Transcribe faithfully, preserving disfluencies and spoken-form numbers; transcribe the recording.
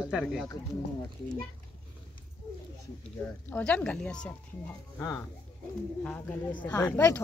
वजन गलिया से हाँ। हाँ, गलिए से। हाँ, बैठो।